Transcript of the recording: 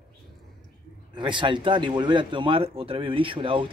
Resaltar y volver a tomar otra vez brillo la óptica.